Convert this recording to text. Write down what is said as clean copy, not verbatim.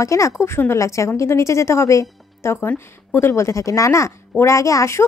তোমাকে না খুব সুন্দর লাগছে, এখন কিন্তু নিচে যেতে হবে। তখন পুতুল বলতে থাকে, না না, ওরা আগে আসুক।